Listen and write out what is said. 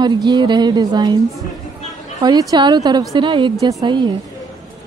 और ये रहे डिज़ाइंस, और ये चारों तरफ से ना एक जैसा ही है।